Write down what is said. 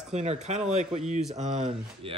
Cleaner, kind of like what you use on